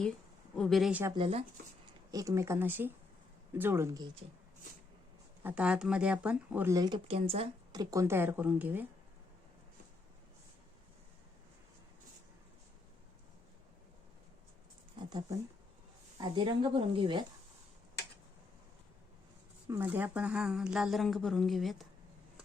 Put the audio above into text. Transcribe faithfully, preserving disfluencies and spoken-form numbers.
ही उभी रेषा आपल्याला एकमेकांना अशी जोडून घ्यायची. आता आतमध्ये आपण उरलेल्या टिपक्यांचा त्रिकोण तयार करून घेऊया. आता आपण आधी रंग भरून घेऊयात. मध्ये आपण हा लाल रंग भरून घेऊयात.